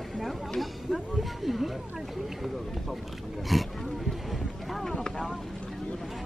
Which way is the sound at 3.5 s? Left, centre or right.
Centre.